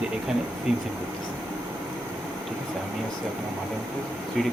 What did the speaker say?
এখানে সিম সিম করতেছে, ঠিক আছে। আমি হচ্ছে আপনার মাঝে মধ্যে 3D।